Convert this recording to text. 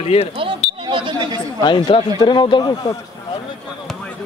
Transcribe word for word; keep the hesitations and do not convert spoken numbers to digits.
A intrat în teren, au dat gol, frate.